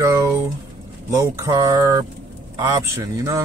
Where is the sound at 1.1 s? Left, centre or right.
Centre.